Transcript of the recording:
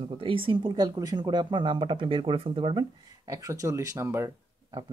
কত। এই simple calculation করে আপনার নাম্বারটা আপনি বের করে ফেলতে পারবেন। 140 নাম্বার। আপনি।